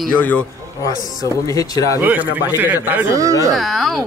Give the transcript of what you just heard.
Ioiô. Nossa, eu vou me retirar, viu? Que a minha barriga já tá sangrando. Não.